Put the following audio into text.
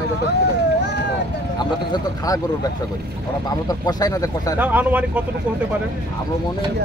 আমরা তো খাড়া গরুর ব্যবসা করি, আমরা তো কষাই না যে কষাই। আনুমানিক কতটুকু হতে পারে? আমরা মনে